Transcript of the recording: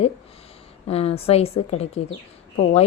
Size கிடைக்கிது. இப்போ Y.